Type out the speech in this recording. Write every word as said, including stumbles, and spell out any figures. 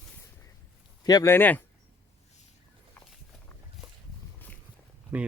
เพียบเลยเนี่ย นี่